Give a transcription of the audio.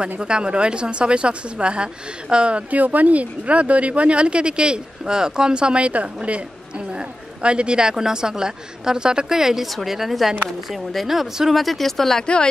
भनेको कामहरू अहिलेसम्म सबै सक्सेस भए। त्यो पनि र दोहोरी पनि अलिकति केही कम समय त उसले अहिले दिइरहेको नसक्ला, तर चटक्कै अहिले छोडेर नै जाने भन्ने चाहिँ हुँदैन। अब सुरुमा चाहिँ त्यस्तो लाग्थ्यो।